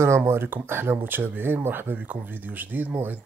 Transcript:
السلام عليكم أحلى متابعين، مرحبا بكم في فيديو جديد. موعد.